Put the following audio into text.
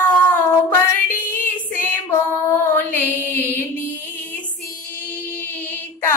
बड़ी से बोले ली सीता।